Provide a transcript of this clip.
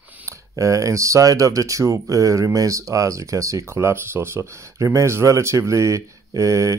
Inside of the tube remains, as you can see, collapses also, remains relatively